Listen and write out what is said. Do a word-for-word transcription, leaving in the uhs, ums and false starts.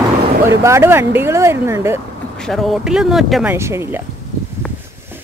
ഒരുപാട് വണ്ടികൾ വരുന്നുണ്ട്, പക്ഷെ റോട്ടിലൊന്നും ഒറ്റ മനുഷ്യനില്ല.